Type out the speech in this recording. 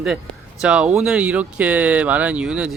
자, 오늘 이렇게 말한 이유는.